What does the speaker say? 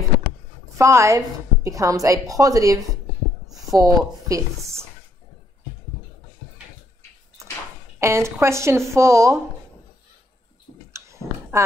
5 becomes a positive 4/5. And question 4.